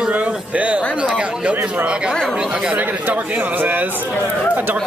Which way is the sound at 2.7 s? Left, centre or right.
Right.